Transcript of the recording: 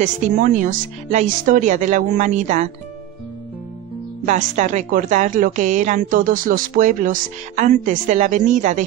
Testimonios la historia de la humanidad. Basta recordar lo que eran todos los pueblos antes de la venida de